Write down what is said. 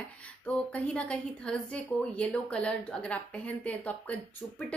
तो कहीं ना कहीं थर्सडे को येलो कलर अगर आप पहनते हैं तो आपका जुपिटर।